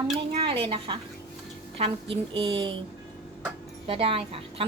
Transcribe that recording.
ำง่ายๆเลยนะคะ ทำกินเอง ก็ได้ค่ะทำ